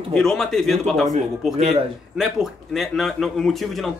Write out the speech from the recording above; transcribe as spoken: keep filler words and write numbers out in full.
Virou uma T V do Botafogo, porque não é por, né, não, não, o motivo de não